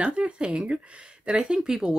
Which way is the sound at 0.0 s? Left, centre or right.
Right.